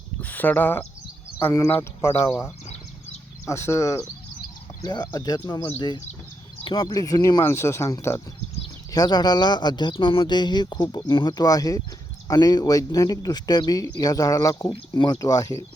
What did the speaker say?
सडा अंगणात पडावा असं आपल्या अध्यात्मामध्ये किंवा आपली जुनी माणसं सांगतात. ह्या झाडाला अध्यात्मामध्येही खूप महत्त्व आहे आणि वैज्ञानिकदृष्ट्या बी या झाडाला खूप महत्त्व आहे.